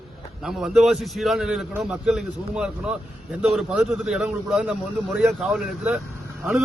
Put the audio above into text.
நம்ம வந்தவாசி சீரான நிலையில் இருக்கணும், மக்கள் இங்கே சுகமாக இருக்கணும், எந்த ஒரு பதற்றத்துக்கு இடம் கொடுக்கக்கூடாது. நம்ம வந்து முறையாக காவல் நிலையத்தில் அணுக.